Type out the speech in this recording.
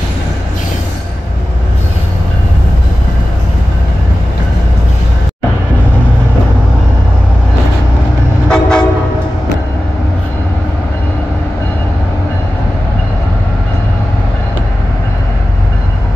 (no speech)